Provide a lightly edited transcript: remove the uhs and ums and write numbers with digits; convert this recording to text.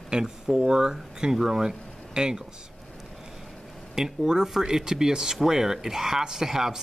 and four congruent angles. In order for it to be a square, it has to have